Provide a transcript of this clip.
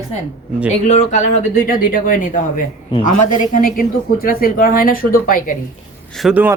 এগুলোরও colour হবে দুইটা দুইটা করে নিতে হবে। আমাদের এখানে কিন্তু খুচরা সেল করা হয় না, শুধু পাইকারি। শুধুমাত্র।